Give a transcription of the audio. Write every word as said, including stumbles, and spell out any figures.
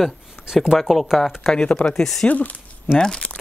Você vai colocar caneta para tecido, né?